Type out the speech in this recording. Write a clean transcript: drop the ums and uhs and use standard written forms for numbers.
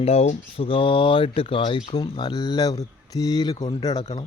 ഉണ്ടാവും, സുഖമായിട്ട് കായ്ക്കും. നല്ല വൃത്തിയിൽ കൊണ്ടു നടക്കണം.